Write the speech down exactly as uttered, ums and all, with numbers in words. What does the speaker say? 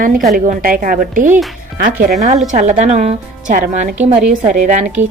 కలిగి ఉంటాయి కాబట్టి ఆ కిరణాలు చల్లదనం చర్మానికి మరియు శరీరానికి.